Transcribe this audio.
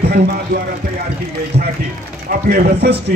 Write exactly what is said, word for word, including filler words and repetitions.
धनबाद द्वारा तैयार की गई झांकी अपने विशिष्ट।